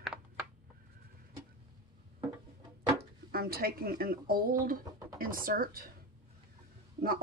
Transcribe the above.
I'm taking an old insert, not